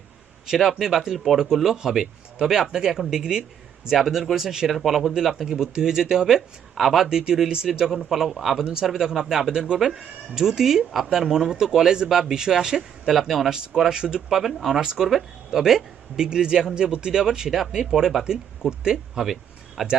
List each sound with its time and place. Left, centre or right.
0.4 s speech: centre
7.1 s a man's voice: centre
8.6 s a man's voice: centre
18.3 s speech: centre